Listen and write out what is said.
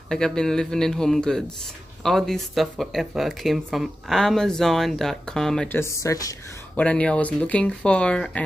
Like, I've been living in HomeGoods. All these stuff forever came from Amazon.com. I just searched what I knew I was looking for.